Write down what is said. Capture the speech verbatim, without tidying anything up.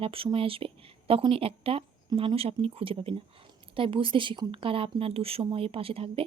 সময় আসবে, তখনই একটা মানুষ আপনি খুঁজে পাবেন না। তাই বুঝতে শিখুন কারা আপনার দুঃসময়ে পাশে থাকবে।